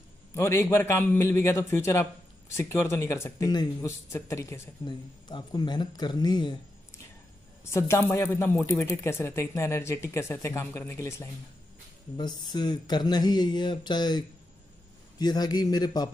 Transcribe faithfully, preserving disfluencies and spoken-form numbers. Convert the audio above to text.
और एक बार काम मिल भी गया तो फ्यूचर आप सिक्योर तो नहीं कर सकते नहीं। उस तरीके से। नहीं, आपको मेहनत करनी है। सद्दाम भाई, आप इतना मोटिवेटेड कैसे रहते हैं, इतना एनर्जेटिक कैसे रहते हैं काम करने के लिए इस लाइन में? बस करना ही यही है। अब चाहे ये था कि मेरे पापा।